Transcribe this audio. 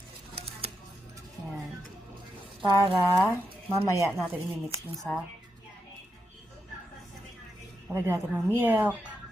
Yan. Para mamaya natin imimix dun sa lagyan natin ng milk.